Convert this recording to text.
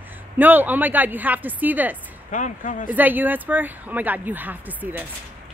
No, oh my God, you have to see this. Come, come. Is that you, Hesper? Oh my God, you have to see this.